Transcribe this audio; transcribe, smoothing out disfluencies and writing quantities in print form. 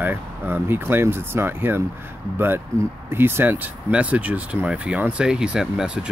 He claims it's not him, but he sent messages to my fiance. He sent messages.